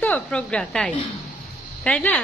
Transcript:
তো প্রজ্ঞা, তাই তাই না?